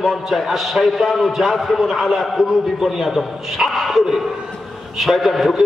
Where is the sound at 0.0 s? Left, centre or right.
Centre.